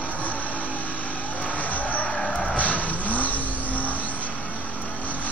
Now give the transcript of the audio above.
(no speech)